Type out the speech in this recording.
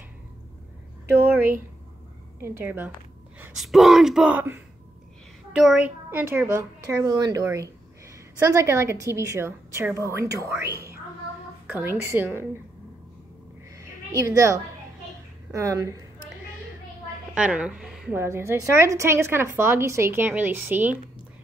Dory and Turbo. SpongeBob! Dory and Turbo. Turbo and Dory. Sounds like a TV show. Turbo and Dory. Coming soon. Even though, I don't know what I was gonna say. Sorry the tank is kind of foggy, so you can't really see.